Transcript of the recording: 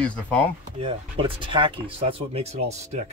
Use the foam? Yeah, but it's tacky, so that's what makes it all stick.